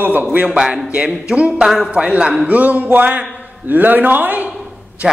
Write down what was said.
Và quý ông bà anh chị em, chúng ta phải làm gương qua lời nói.